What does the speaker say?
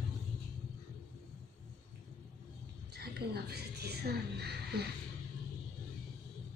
Saya nggak bisa di sana.